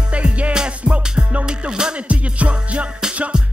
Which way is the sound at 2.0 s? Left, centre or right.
Right.